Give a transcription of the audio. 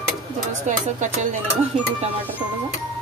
जरा उसको ऐसा कचल देने का टमाटर थोड़ा सा।